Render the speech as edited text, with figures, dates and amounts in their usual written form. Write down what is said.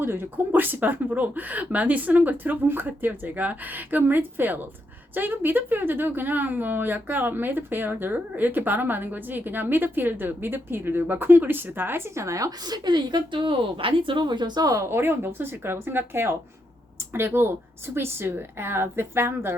이제 콩글리시 발음으로 많이 쓰는 걸 들어본 것 같아요, 제가. 그 midfield. 자, 이거 미드필드도 그냥 뭐 약간 미드필더 이렇게 발음하는 거지 그냥 미드필드, 미드필드 막 콩글리시로 다 하시잖아요. 그래서 이것도 많이 들어보셔서 어려움이 없으실 거라고 생각해요. 그리고 수비수, defender.